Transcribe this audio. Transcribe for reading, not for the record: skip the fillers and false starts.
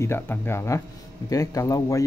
Tidak tanggal lah. Okey, kalau wire.